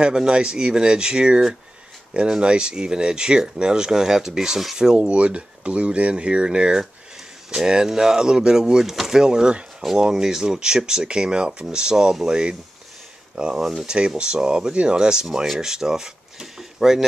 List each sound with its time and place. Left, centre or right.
0.0 s speech: centre
4.7 s speech: centre